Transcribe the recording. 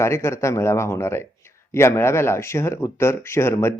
कार्यकर्ता मेळावा होणार आहे. या मेळाव्याला शहर उत्तर, शहर मध्य.